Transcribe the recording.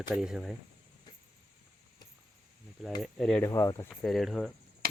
કરીએ છીએ ભાઈ. અને પેલા રેડહો આવતા છે, તે રેડહો.